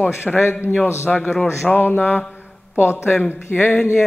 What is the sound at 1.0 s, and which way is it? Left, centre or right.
Mantra, left.